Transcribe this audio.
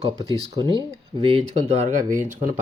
Cup తీసుకొని వేయించుకొని దోరగా వేయించుకొని.